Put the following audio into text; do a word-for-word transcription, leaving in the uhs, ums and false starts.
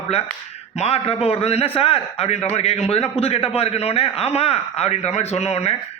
மாட்டுறப்ப ஒருத்தர் வந்து என்ன சார் அப்படின்ற மாதிரி கேட்கும்போது, என்ன புது கெட்டப்பாக இருக்குன்னொடனே ஆமாம் அப்படின்ற மாதிரி சொன்ன உடனே.